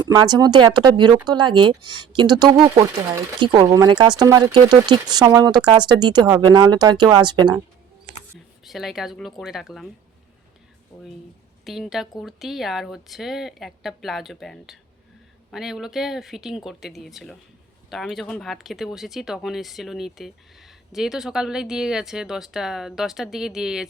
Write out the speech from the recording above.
মাঝে মধ্যে এতটা বিরক্ত লাগে, কিন্তু তবুও করতে হয়, কি করব, মানে কাস্টমারকে তো ঠিক সময় মতো কাজটা দিতে হবে, নাহলে তো আর কেউ আসবে না। সেলাই কাজগুলো করে রাখলাম। ওই 3টা কুর্তি আর হচ্ছে একটা প্লাজো প্যান্ট, মানে এগুলোকে ফিটিং করতে দিয়েছিল। তো আমি যখন ভাত খেতে বসেছি তখন এসেছিলো নিতে, যেহেতু সকালবেলায় দিয়ে গেছে, 10টার দিকে দিয়ে গেছে।